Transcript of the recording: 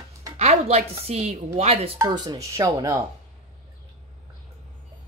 I would like to see why this person is showing up.